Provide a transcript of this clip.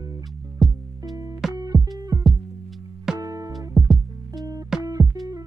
(no speech)